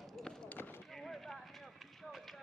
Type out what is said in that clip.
Don't worry about him. Keep going.